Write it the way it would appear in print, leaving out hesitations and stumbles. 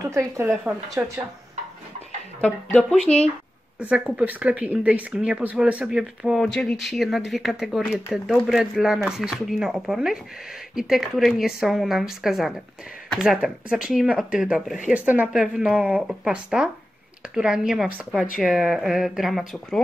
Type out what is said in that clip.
Tutaj telefon, ciocia. To do później. Zakupy w sklepie indyjskim. Ja pozwolę sobie podzielić je na dwie kategorie. Te dobre dla nas insulinoopornych i te, które nie są nam wskazane. Zatem zacznijmy od tych dobrych. Jest to na pewno pasta, która nie ma w składzie grama cukru.